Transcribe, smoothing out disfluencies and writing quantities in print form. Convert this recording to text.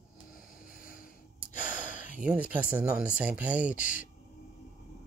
You and this person is not on the same page.